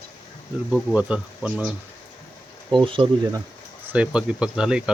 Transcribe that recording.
तर बघू आता, पण पाऊस चालूच आहे ना. स्वयंपाक गिपाक झालं आहे का?